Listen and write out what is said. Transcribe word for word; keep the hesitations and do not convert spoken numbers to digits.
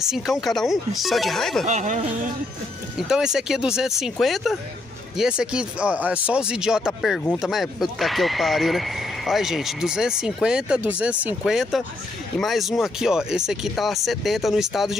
Cincão cada um? Só de raiva? Então esse aqui é duzentos e cinquenta. E esse aqui, ó, só os idiota perguntam, mas puta que eu pariu, né? Ai, gente, duzentos e cinquenta, duzentos e cinquenta e mais um aqui, ó. Esse aqui tá setenta no estado de